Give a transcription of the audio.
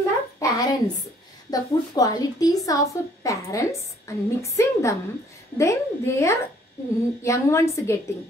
The parents, the good qualities of parents and mixing them, then their young ones getting.